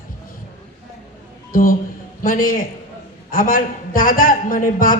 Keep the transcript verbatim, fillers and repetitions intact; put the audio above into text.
তো মানে আমার দাদা মানে বাবা।